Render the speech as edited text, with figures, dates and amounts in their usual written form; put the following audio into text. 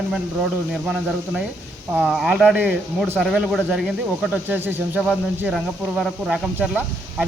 Road నిర్మాణం జరుగుతున్నాయి. Already 3 సర్వేలు కూడా జరిగింది. ఒకటి వచ్చేసి శంషాబాద్ నుంచి రంగపూర్ వరకు రాకంచర్ల, అది.